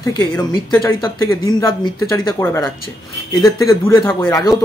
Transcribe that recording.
থেকে, এরকম মিথ্যাচারিতার থেকে দিনরাত মিথ্যাচারিতা করে বেড়াচ্ছে, এদের থেকে দূরে থাকো। এর আগেও।